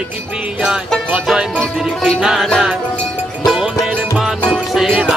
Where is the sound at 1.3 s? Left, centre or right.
Centre.